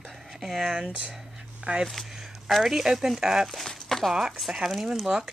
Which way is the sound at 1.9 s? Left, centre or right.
Centre.